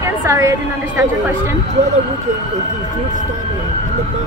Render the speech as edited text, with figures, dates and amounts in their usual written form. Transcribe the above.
Again, sorry, I didn't understand your question. Joella Rukin is the first time in the